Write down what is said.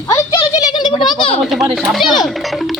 আরে চলো চলো, এখান থেকে ভাগো। কথা বলতে পারে, সাবধান। চলো।